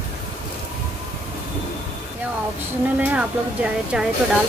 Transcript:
यह ऑप्शनल है, आप लोग चाहे तो डाल।